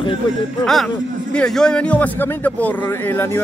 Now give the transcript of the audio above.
Ah, mire, yo he venido básicamente por el aniversario.